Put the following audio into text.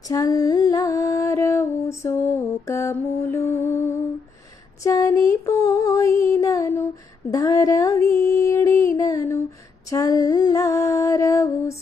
చల్లారవు శోకములు. చనిపోయినను ధర వీడినను చల్లారవు.